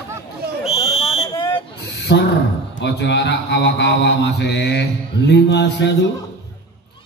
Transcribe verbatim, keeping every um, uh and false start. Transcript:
Ser. Ojo arak kawa-kawa Mas. Lima satu.